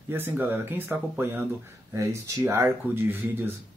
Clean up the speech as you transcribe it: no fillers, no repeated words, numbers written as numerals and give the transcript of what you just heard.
E assim, galera, quem está acompanhando este arco de vídeos